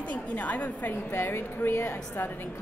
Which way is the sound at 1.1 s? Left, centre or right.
Left.